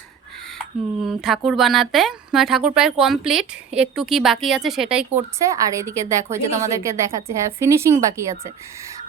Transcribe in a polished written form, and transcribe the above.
ঠাকুর বানাতে, মানে ঠাকুর প্রায় কমপ্লিট, একটু কি বাকি আছে সেটাই করছে। আর এদিকে দেখো যে তোমাদেরকে দেখাচ্ছে, হ্যাঁ ফিনিশিং বাকি আছে।